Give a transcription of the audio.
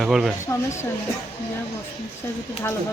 করবে? সমস্যা নেই, বিয়া বসবো, সে যদি ভালোভাবে।